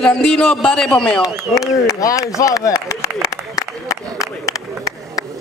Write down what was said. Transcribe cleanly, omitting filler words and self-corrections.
Ferrandino, Bar Epomeo. Vai, Fave.